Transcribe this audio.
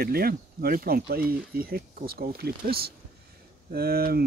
Nå er de planta i hekk og skal klippes.